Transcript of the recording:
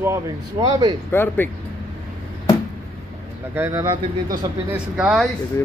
Suabe, suabe. Perfect. Lagay na natin dito sa pinis, guys. Ito.